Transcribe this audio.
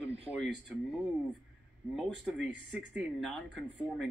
Employees to move most of the 60 non-conforming.